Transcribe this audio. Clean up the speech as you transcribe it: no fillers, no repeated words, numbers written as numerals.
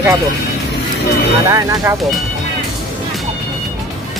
ครับผม มาได้นะครับผม